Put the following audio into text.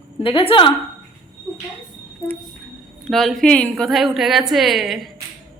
দেখেছ ডলফিন কোথায় উঠে গেছে?